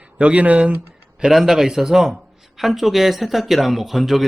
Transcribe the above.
여기는 베란다가 있어서 한쪽에 세탁기랑 뭐 건조기.